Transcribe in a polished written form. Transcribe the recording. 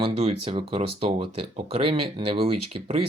Рекомендується використовувати окремі невеличкі пристрої.